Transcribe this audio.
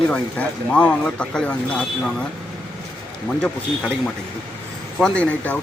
வாங்கிட்டேன். மாவு வாங்கல, தக்காளி வாங்கல, ஆப்பிள் வாங்கல. மஞ்சள் பூசணி கிடைக்க மாட்டேங்குது. குழந்தைங்க நைட்டு.